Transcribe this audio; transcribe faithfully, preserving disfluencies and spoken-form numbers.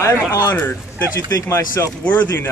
I'm honored that you think myself worthy enough.